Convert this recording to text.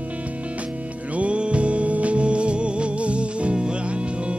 And oh, but I know.